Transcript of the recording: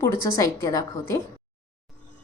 पुढचं साहित्य दाखवते.